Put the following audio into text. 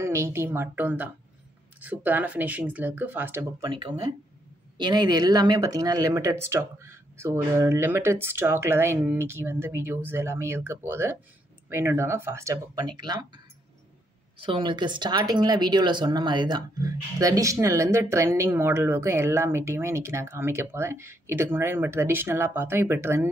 180 மட்டும்தான். சூப்பரான ஃபினிஷிங்ஸில் இருக்குது. ஃபாஸ்ட்டாக புக் பண்ணிக்கோங்க. ஏன்னா இது எல்லாமே பார்த்திங்கன்னா limited stock. So ஒரு லிமிட்டட் ஸ்டாக்கில் தான் இன்றைக்கி வந்து வீடியோஸ் எல்லாமே இருக்க போது. வேணுன்றவங்க ஃபாஸ்ட்டாக புக் பண்ணிக்கலாம். ஸோ உங்களுக்கு ஸ்டார்டிங்கில் வீடியோவில் சொன்ன மாதிரி தான் ட்ரெடிஷ்னல்லேருந்து ட்ரெண்டிங் மாடல் வரைக்கும் எல்லா மெட்டியுமே இன்றைக்கி நான் காமிக்க போகிறேன். இதுக்கு முன்னாடி நம்ம ட்ரெடிஷ்னலாக பார்த்தோம், இப்போ ட்ரெண்டிங்.